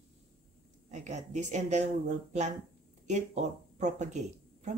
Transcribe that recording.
I got this, and then we will plant it or propagate from